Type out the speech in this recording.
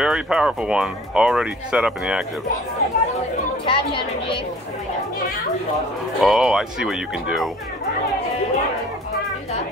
Very powerful one already set up in the active. Attach energy. Oh, I see what you can do.